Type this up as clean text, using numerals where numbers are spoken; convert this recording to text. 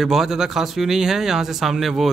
ये बहुत ज़्यादा खास व्यू नहीं है। यहाँ से सामने वो